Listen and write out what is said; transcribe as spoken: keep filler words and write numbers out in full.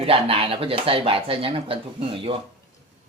อยู่ด้านหน้านะเพิ่นจะใส่บาตรใส่หยังนำกันทุกมื้ออยู่